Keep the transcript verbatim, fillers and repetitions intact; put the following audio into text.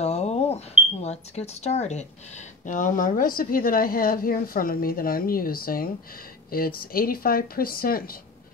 So let's get started. Now my recipe that I have here in front of me that I'm using, it's eighty-five percent.